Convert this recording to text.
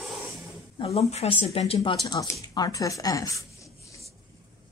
Now long press the bending button of R12F.